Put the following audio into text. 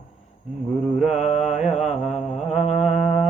गुरुराया.